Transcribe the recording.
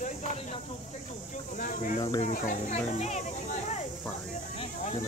Mình đang đi cầu bên phải.